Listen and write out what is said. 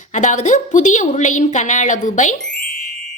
அதாவது புதிய உருளையின் கன அளவு பை.